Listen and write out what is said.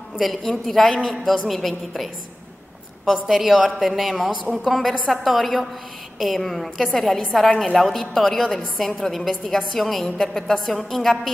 Del Inti Raymi 2023. Posterior tenemos un conversatorio que se realizará en el auditorio del Centro de Investigación e Interpretación Ingapi.